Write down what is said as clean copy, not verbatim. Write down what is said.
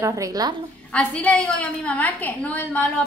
Arreglarlo. Así le digo yo a mi mamá que no es malo.